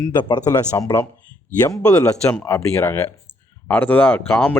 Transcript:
இந்த படத்தில் சம்பளம் 80 லட்சம் அப்படிங்கிறாங்க. அடுத்ததாக காமெடி.